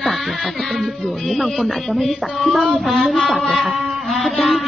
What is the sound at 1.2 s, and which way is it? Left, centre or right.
Speech, centre.